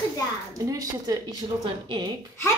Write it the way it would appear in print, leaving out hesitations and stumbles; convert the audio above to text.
Gedaan. En nu zitten Iselotte en ik.